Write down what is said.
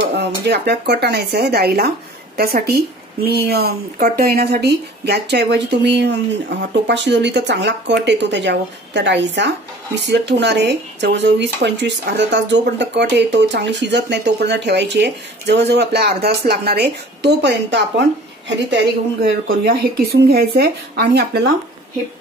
म्हणजे आपल्याला कट आणायचं आहे डाळीला. त्यासाठी मी कट येण्यासाठी गॅसच्या ऐवजी तुम्ही टोपा शिजवली तर चांगला कट येतो त्याच्यावर त्या डाळीचा. मी शिजत ठेवणार आहे जवळजवळ 20-25 अर्धा तास, जोपर्यंत कट येतो चांगली शिजत नाही तोपर्यंत ठेवायची आहे. जवळजवळ आपल्याला अर्धा तास लागणार आहे. तोपर्यंत आपण ह्याची तयारी घेऊन करूया. हे किसून घ्यायचं आहे आणि आपल्याला हे.